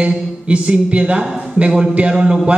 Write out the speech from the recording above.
Y sin piedad me golpearon los guardias.